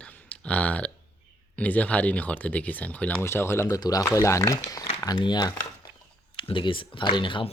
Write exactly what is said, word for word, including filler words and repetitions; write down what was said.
আর নিজে ফারিনি করতে দেখিছেন। কইলাম ওইসব কইলাম তো তোরা কইলা আনি আনিয়া দেখিস ফারিনি খাম।